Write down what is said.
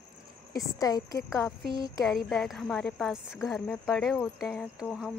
इस टाइप के काफ़ी कैरी बैग हमारे पास घर में पड़े होते हैं, तो हम।